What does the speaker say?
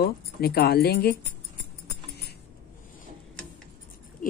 निकाल लेंगे।